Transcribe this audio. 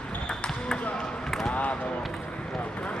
Bravo.